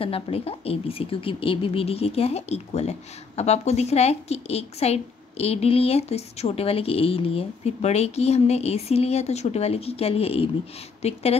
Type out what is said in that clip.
करना पड़ेगा AB से, क्योंकि AB BD के क्या है, इक्वल है। अब आपको दिख रहा है कि एक साइड AD ली है तो इस छोटे वाले की AE ली है, फिर बड़े की हमने AC ली है तो छोटे वाले की क्या ली है, AB। तो एक तरह।